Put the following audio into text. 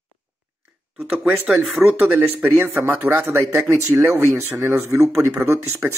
Tutto questo è il frutto dell'esperienza maturata dai tecnici LeoVince nello sviluppo di prodotti speciali.